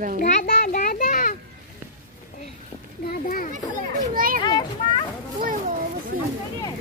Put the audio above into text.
গাদা গাদা গাদা।